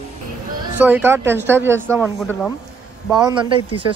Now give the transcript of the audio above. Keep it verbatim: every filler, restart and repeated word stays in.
So ఈ car test drive చేస్తాం అనుకుంటున్నాం, బాగుందంటే ఇది తీసేస్తాం.